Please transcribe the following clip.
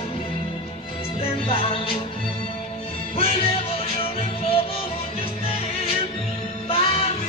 Stand by me. Whenever you're in trouble, won't you stand by me?